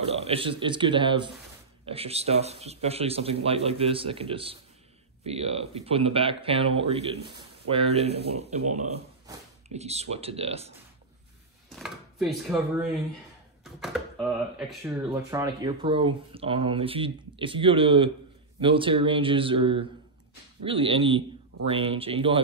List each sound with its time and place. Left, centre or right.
0.1 s speech: centre
11.7 s speech: centre